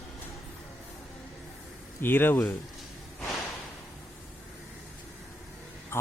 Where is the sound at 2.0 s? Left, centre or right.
Left.